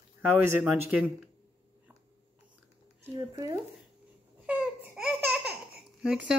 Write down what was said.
How is it, Munchkin? Do you approve? Looks so